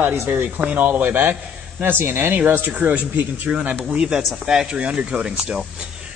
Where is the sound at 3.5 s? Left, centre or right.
Right.